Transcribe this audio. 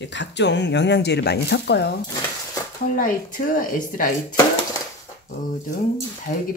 각종 영양제를 많이 섞어요. 펄라이트, 에스라이트 등 다육이.